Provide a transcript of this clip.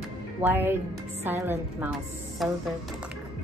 Wired silent mouse, Silvertech.